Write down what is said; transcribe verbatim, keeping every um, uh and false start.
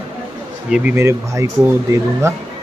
ये भी मेरे भाई को दे दूँगा।